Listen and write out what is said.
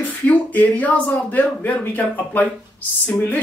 Few areas are there where we can apply simulation.